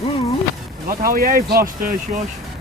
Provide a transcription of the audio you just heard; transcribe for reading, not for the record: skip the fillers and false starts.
Wat hou jij vast, Jos?